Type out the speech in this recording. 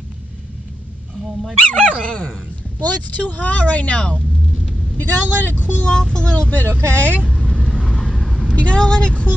Oh my God. Well, it's too hot right now. You gotta let it cool off a little bit, okay? You gotta let it cool.